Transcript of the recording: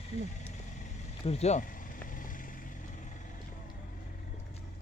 പിടിച്ചോ?